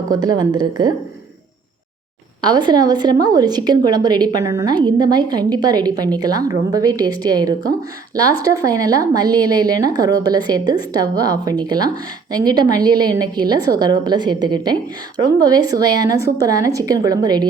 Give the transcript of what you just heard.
பக்குவத்தில் வந்திருக்கு. அவசர அவசரமாக ஒரு சிக்கன் குழம்பு ரெடி பண்ணணும்னா இந்த மாதிரி கண்டிப்பாக ரெடி பண்ணிக்கலாம். ரொம்பவே டேஸ்டியாக இருக்கும். லாஸ்ட்டாக ஃபைனலாக மல்லி இலை இல்லைன்னா கருவேப்பிலை சேர்த்து ஸ்டவ்வை ஆஃப் பண்ணிக்கலாம். எங்கிட்ட மல்லி இலை இன்னைக்கு இல்லை, ஸோ கருவேப்பிலை சேர்த்துக்கிட்டேன். ரொம்பவே சுவையான சூப்பரான சிக்கன் குழம்பு ரெடி.